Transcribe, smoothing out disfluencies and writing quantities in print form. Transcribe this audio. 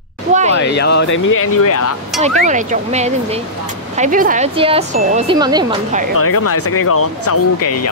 喂，有我哋 Me Anywhere 啦。我哋今日嚟做咩？知唔知？睇標題都知啦，傻先問呢條問題。我哋今日係食呢個周記。